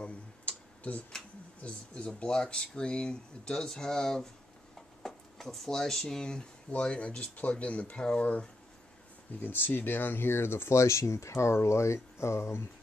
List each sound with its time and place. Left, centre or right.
0.0 s tick-tock: left
1.6 s speech: left
9.4 s speech: left
10.8 s speech: left